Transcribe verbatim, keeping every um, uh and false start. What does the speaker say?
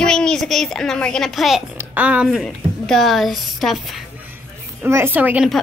Doing Musical.lys, and then we're gonna put um the stuff. So we're gonna put.